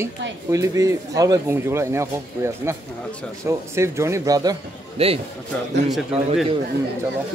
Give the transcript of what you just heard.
Hoile bi bhal para pongjibola ena hope kuri ase na. Acha, acha. So safe journey, brother. Dei. Acha, safe journey dei. Chalo.